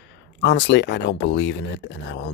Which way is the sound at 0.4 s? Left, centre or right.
Left.